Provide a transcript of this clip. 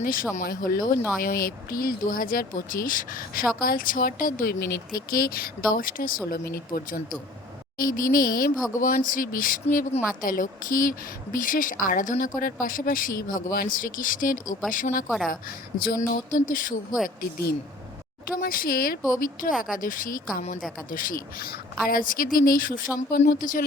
সময় হলো 9 এপ্রিল 2025 সকাল 6টা 2 মিনিট থেকে 10টা 16 মিনিট পর্যন্ত। এই দিনে ভগবান শ্রী বিষ্ণু এবং মাতা লক্ষ্মীর বিশেষ আরাধনা করার পাশাপাশি ভগবান শ্রীকৃষ্ণের উপাসনা করা জন্য অত্যন্ত শুভ একটি দিন। চৈত্র মাসের পবিত্র একাদশী কামদ একাদশী, আর আজকের দিনেই সুসম্পন্ন হতে চলে।